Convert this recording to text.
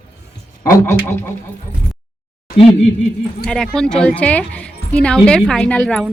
আর এখন চলছে ইন আউটের ফাইনাল রাউন্ড।